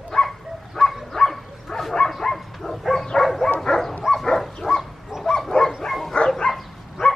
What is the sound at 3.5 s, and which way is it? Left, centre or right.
Bow-wow, left.